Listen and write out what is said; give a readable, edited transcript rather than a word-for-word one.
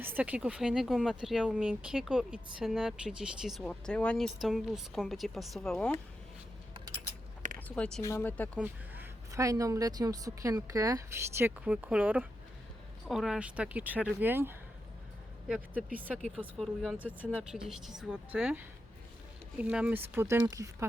Z takiego fajnego materiału miękkiego i cena 30 zł. Ładnie z tą bluzką będzie pasowało. Słuchajcie, mamy taką fajną letnią sukienkę, wściekły kolor, oranż, taki czerwień, jak te pisaki fosforujące, cena 30 zł. I mamy spodenki w